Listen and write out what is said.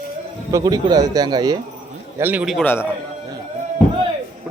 இப்போ குடிக்கக்கூடாது தேங்காய், இளநீ குடிக்கக்கூடாதா?